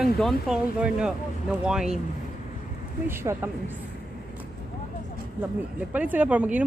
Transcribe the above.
Ang Don Toliver na wine. May siya tamis. Lami. Nagpalit sila para mag-inom.